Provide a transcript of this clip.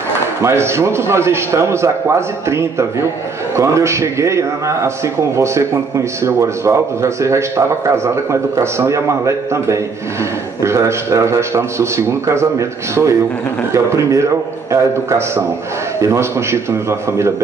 Mas juntos nós estamos há quase 30, viu? Quando eu cheguei, Ana, assim como você quando conheceu o Orisvaldo, você já estava casada com a educação e a Marlete também. Ela já está no seu segundo casamento, que sou eu. Que é o primeiro é a educação. E nós constituímos uma família.